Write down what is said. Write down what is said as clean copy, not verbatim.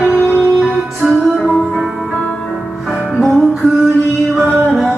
いつも僕に笑。